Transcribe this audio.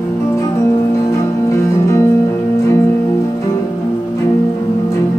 (no speech)